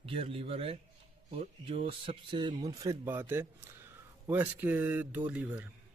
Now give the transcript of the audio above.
Gear lever है। और जो सबसे मुनफरिद बात है वो है इसके दो लीवर।